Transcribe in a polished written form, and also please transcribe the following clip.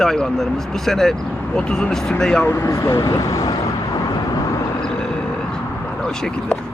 Hayvanlarımız. Bu sene 30'un üstünde yavrumuz doğdu. Yani o şekilde.